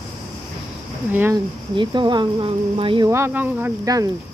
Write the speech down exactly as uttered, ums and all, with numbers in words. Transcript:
Ayan, dito ang, ang mahiwagang hagdan.